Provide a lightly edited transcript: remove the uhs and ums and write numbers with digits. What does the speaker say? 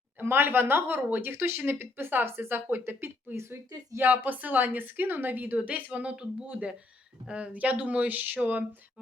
Мальва на городі. Хто ще не підписався, заходьте, підписуйтесь. Я посилання скину на відео, десь воно тут буде. Я думаю, що